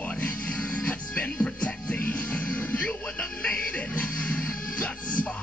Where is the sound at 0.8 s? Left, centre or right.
Left.